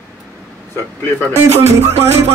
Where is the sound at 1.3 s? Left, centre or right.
Right.